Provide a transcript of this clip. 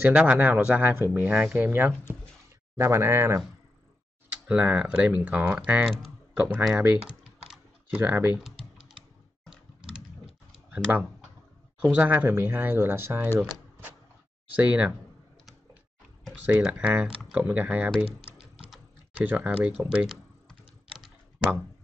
Xem đáp án nào nó ra 2,12 các em nhé. Đáp án A nào là ở đây mình có A cộng 2AB chia cho AB ấn bằng, không ra 2,12 rồi là sai rồi. C nào, C là A cộng với cả 2AB chia cho AB cộng B bằng.